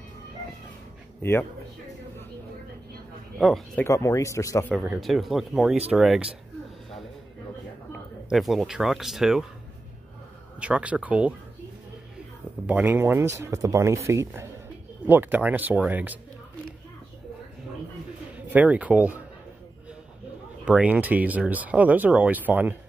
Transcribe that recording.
Yep. Oh, they got more Easter stuff over here too. Look, more Easter eggs. They have little trucks too. The trucks are cool. The bunny ones with the bunny feet. Look, dinosaur eggs. Very cool. Brain teasers. Oh, those are always fun.